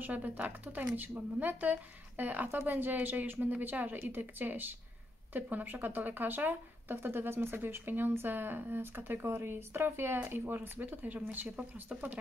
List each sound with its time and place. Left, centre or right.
0.0 s speech: right